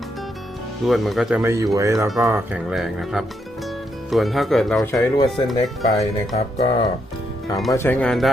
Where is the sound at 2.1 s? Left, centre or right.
Centre.